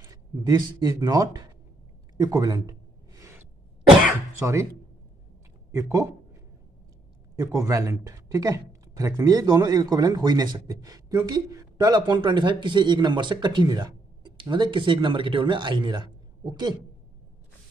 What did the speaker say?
This is not equivalent, sorry equivalent, ठीक है, fraction, ये दोनों इक्विवेलेंट हो ही नहीं सकते क्योंकि 12/25 किसी एक नंबर से कट ही नहीं रहा, मतलब किसी एक नंबर के टेबल में आ ही नहीं रहा, ओके।